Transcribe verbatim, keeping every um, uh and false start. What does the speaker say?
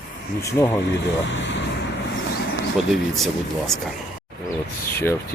Нічного відео. Подивіться, будь ласка. От ще автівка.